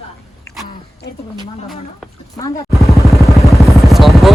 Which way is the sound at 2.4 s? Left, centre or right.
Centre.